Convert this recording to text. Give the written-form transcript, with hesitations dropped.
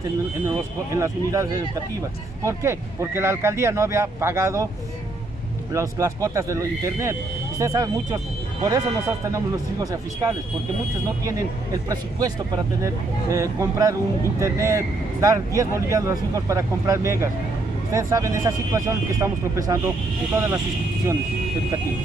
En las unidades educativas. ¿Por qué? Porque la alcaldía no había pagado las cuotas de los internet. Ustedes saben, muchos, por eso nosotros tenemos los hijos a fiscales, porque muchos no tienen el presupuesto para comprar un internet, dar 10 bolivianos a sus hijos para comprar megas. Ustedes saben esa situación que estamos tropezando en todas las instituciones educativas.